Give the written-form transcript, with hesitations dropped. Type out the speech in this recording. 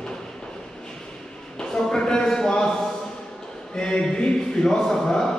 Socrates was a Greek philosopher.